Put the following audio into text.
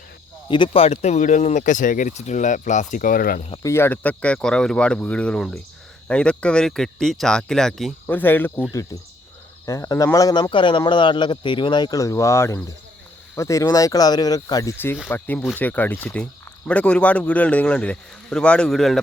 ഇതിപ്പോൾ അടുത്ത വീടുകളിൽ നിന്നൊക്കെ ശേഖരിച്ചിട്ടുള്ള പ്ലാസ്റ്റിക് കവറുകളാണ്. അപ്പോൾ ഈ അടുത്തൊക്കെ കുറേ ഒരുപാട് വീടുകളുണ്ട്. ഇതൊക്കെ ഇവർ കെട്ടി ചാക്കിലാക്കി ഒരു സൈഡിൽ കൂട്ടിയിട്ട്, നമുക്കറിയാം നമ്മുടെ നാട്ടിലൊക്കെ തെരുവ് നായ്ക്കൾ ഒരുപാടുണ്ട്. അപ്പോൾ തെരുവ് നായ്ക്കൾ അവരിവരെ കടിച്ച്, പട്ടിയും പൂച്ചയൊക്കെ കടിച്ചിട്ട് ഇവിടെയൊക്കെ ഒരുപാട് വീടുകളുണ്ട്. നിങ്ങൾ കണ്ടില്ലേ, ഒരുപാട് വീടുകളുണ്ട്.